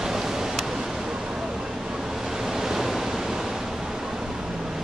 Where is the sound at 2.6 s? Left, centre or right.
Centre.